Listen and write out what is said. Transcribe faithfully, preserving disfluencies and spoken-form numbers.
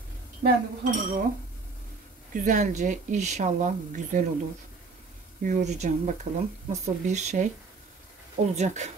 Ben de bu hamuru güzelce, inşallah güzel olur, yoğuracağım. Bakalım nasıl bir şey olacak.